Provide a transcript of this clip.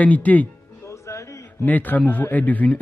Naître à nouveau est devenu.